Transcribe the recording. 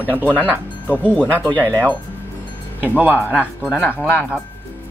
อย่างตัวนั้นอ่ะ ตัวผู้หน้าตัวใหญ่แล้ว เห็นว่านะตัวนั้นอ่ะข้างล่างครับ